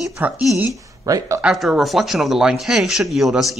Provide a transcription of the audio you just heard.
E, right, after a reflection of the line K should yield us